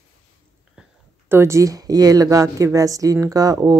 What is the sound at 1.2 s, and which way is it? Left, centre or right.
Speech, right.